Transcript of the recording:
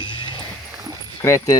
Kereta.